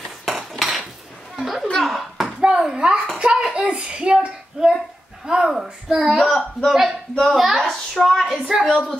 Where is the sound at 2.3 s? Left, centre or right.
Centre.